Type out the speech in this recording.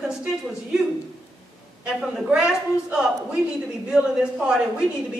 Constituents, you. And from the grassroots up, we need to be building this party, and we need to be